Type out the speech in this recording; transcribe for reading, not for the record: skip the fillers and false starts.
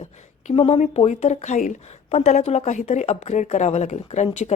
की मम्मा, मी पोळी तर खाईल, पण त्याला तुला काहीतरी अपग्रेड करावं लागेल, क्रंची.